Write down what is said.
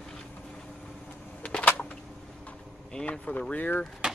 And for the rear,